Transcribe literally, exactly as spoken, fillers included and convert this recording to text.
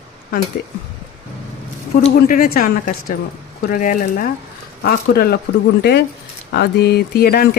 అంతే. పురుగు ఉంటేనే చాలా కష్టము కూరగాయలల్లో. ఆకుకూరల్లో పురుగు ఉంటే అది తీయడానికి.